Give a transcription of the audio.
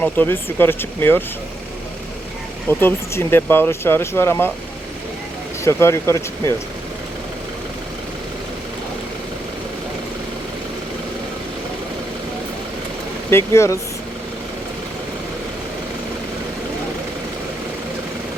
Otobüs yukarı çıkmıyor. Otobüs içinde bağırış çağırış var ama şoför yukarı çıkmıyor. Bekliyoruz.